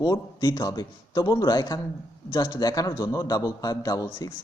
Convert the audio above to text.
Code দিতে হবে। তো বন্ধুরা, এখানে জাস্ট দেখানোর জন্য 5566।